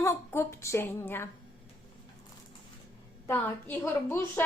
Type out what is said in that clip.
Копчення. Так, і горбуша.